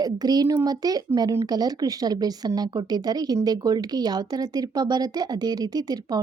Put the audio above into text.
Green ಮತ್ತು maroon colour crystal ಬೀಡ್ಸನ್ನು ಕೊಟ್ಟಿದ್ದಾರೆ. ಹಿಂದೆ ಗೋಲ್ಡ್ಗೆ ಯಾವ ಥರ ತಿರ್ಪ ಬರುತ್ತೆ, ಅದೇ ರೀತಿ ತಿರ್ಪ.